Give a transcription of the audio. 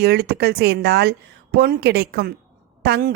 எழுத்துக்கள் சேர்ந்தால் பொன் கிடைக்கும். தங்கம்.